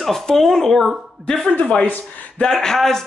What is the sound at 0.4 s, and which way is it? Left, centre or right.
Speech, centre.